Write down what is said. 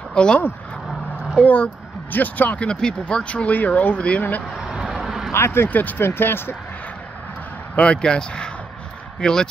alone or just talking to people virtually or over the internet. I think that's fantastic. All right, guys, I'm going to let